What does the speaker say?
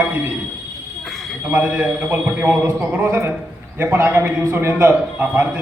બાકી નહીં. તમારે જે ડબલ પટ્ટીવાળો રસ્તો કરવો છે ને, એ પણ આગામી દિવસોની અંદર આ ભારતીય.